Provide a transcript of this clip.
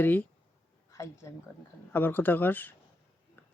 ফাইজলামি করেন খালি। আবার কথা কস।